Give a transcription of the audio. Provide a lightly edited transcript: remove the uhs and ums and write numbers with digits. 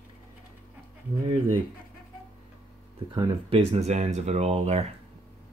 There the kind of business ends of it all there.